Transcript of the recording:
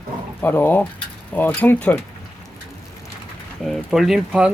바로 형틀 돌림판.